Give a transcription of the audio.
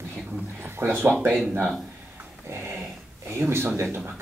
Con la sua penna. E io mi sono detto, ma